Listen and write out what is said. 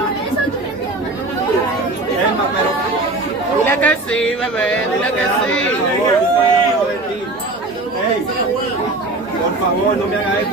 Emma, pero... Dile que sí, bebé, dile que sí. Por favor, yo estoy enamorado de ti. Hey, por favor, no me haga esto.